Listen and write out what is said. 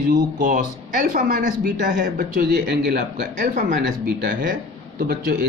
U cos alpha minus beta है। बच्चों ये एंगल आपका alpha minus beta है, तो बच्चों।